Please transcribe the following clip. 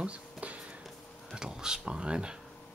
Little spine.